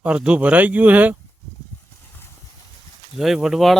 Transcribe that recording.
અડધું ભરાઈ ગયું છે. જય વડવાળા.